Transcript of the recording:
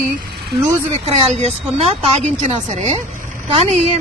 Loose విక్రయాలు చేసుకున్నా తాగించినా సరే, కానీ.